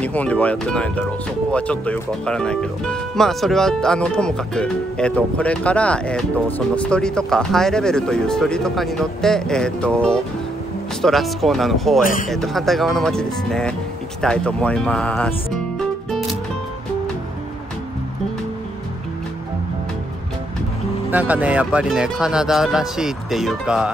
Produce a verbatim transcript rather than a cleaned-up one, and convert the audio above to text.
日本ではやってないんだろう。そこはちょっとよくわからないけど、まあそれはあのともかく、えーと、これから、えーと、そのストリートカー、ハイレベルというストリートカーに乗って、えーと、ストラスコーナの方へ、えーと、反対側の街ですね、行きたいと思います。なんかね、やっぱりね、カナダらしいっていうか。